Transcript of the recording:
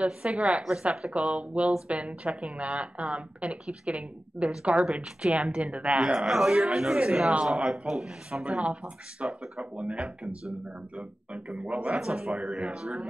The cigarette receptacle, Will's been checking that, and it keeps getting, there's garbage jammed into that. Yeah, Oh, you're I noticed that. kidding. No. I pulled, somebody It's awful. stuffed a couple of napkins in there. I'm thinking, well, that's a fire hazard.